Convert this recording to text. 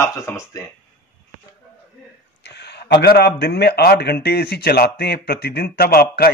से समझते हैं। अगर आप दिन में 8 घंटे एसी चलाते हैं प्रतिदिन, तब आपका